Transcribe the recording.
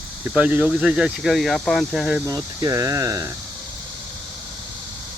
뒷발질 여기서 이 자식아 아빠한테 하면 어떡해.